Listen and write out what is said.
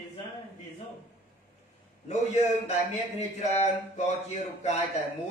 Les uns des autres. នោះយើងដែលមានគ្នាច្រើនក៏ជារូបកាយតែមួយ។